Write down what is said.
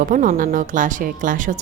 অন্যান্য ক্লাসে ক্লাস হচ্ছে।